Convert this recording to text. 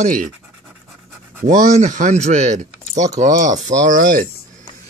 100. Fuck off. All right.